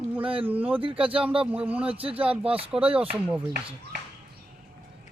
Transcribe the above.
মানে নদীর কাছে আমরা মনে হচ্ছে যে আর বাস করাই অসম্ভব হয়ে গেছে।